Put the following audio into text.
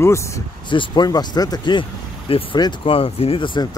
Luz se expõe bastante aqui, de frente com a Avenida Central.